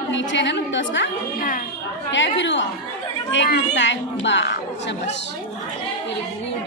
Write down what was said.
नीचे है ना नुक्ता उसका? हाँ। क्या है फिर वो? एक नुक्ता है। बा, शाबाश, वेरी गुड।